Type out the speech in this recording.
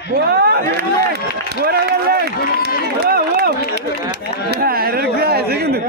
কিন্তু।